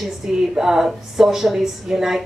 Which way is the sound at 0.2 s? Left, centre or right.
Centre.